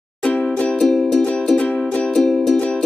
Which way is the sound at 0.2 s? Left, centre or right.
Left.